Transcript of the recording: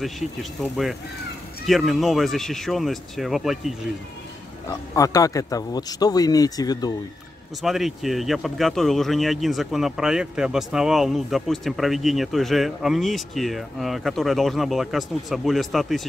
Защите, чтобы термин «новая защищенность» воплотить в жизнь. А как это? Вот что вы имеете в виду? Ну, смотрите, я подготовил уже не один законопроект и обосновал, ну, допустим, проведение той же амнистии, которая должна была коснуться более 100 тысяч.